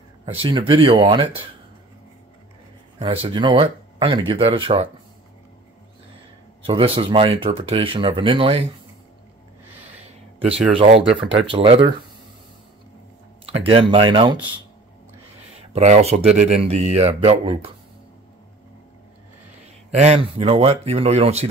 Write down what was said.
I seen a video on it, and I said, you know what? I'm going to give that a shot. So this is my interpretation of an inlay. This here is all different types of leather. Again, 9 ounce. But I also did it in the belt loop. And you know what? Even though you don't see